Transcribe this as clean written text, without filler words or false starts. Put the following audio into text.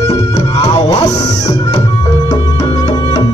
Awas.